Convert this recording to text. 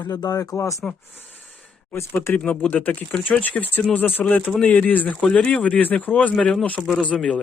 Виглядає класно. Ось потрібно буде такі крючочки в стіну засверлити. Вони є різних кольорів, різних розмірів, ну, щоб ви розуміли.